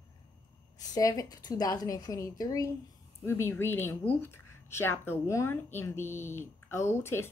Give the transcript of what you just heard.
7th, 2023. We'll be reading Ruth chapter 1 in the Old Testament.